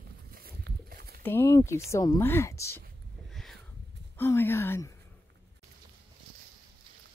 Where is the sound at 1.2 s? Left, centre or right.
Centre.